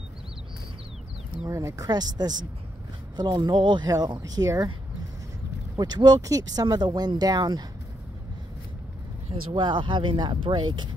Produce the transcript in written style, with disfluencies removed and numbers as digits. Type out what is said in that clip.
And we're going to crest this little knoll hill here, which will keep some of the wind down as well, having that break.